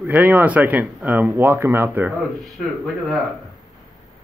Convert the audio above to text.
Hang on a second. Walk him out there. Oh shoot, look at that.